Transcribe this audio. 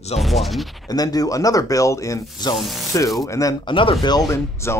zone 1, and then do another build in zone 2, and then another build in zone